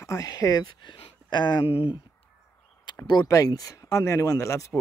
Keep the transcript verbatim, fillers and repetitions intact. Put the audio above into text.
I have um, broad beans. I'm the only one that loves broad.